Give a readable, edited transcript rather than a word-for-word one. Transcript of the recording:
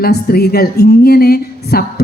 സ്ത്രീകൾ ഇങ്ങനെ.